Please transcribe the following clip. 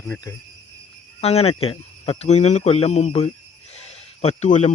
പറഞ്ഞിട്ട് അങ്ങനെയൊക്കെ 10-11 കൊല്ലം മുമ്പ്, 10 കൊല്ലം.